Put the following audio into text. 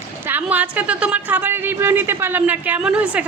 তা আম্মু, আজকে তো তোমার খাবারের রিভিউ নিতে পারলাম না, কেমন হয়েছে?